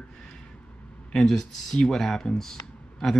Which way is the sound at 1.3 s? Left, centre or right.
Centre.